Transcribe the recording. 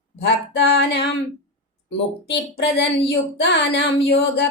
ഭക്താനാം മുക്തിപ്രദൻ യുക്താനാം yoga.